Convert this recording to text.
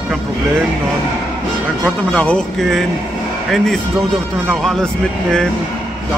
Kein Problem. Und dann konnte man da hochgehen. Handys und so durfte man auch alles mitnehmen. Da